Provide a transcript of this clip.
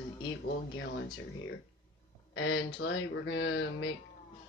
Evil Galanter here, and today we're gonna make